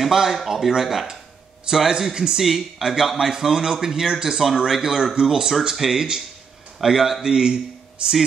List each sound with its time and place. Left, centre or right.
0.0 s a man's voice: centre